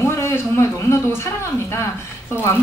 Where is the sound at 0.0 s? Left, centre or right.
Left.